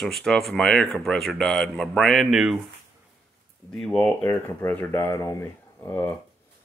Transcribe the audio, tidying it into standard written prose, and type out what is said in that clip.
Some stuff and my air compressor died. My brand new DeWalt air compressor died on me.